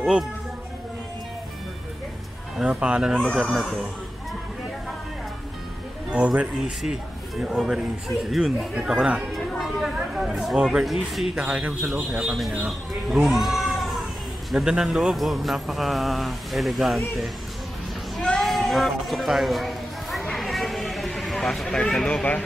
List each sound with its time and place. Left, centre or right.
0.0 s speech: centre
2.5 s speech: centre
3.3 s speech: centre
6.0 s speech: centre
6.9 s speech: centre
8.7 s speech: centre
9.3 s speech: centre
12.6 s cat: centre
14.5 s speech: centre
18.2 s a sound: centre
21.8 s speech: centre